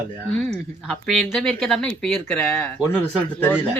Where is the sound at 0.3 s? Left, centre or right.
Centre.